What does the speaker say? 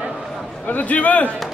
Hvad så, Jimmy?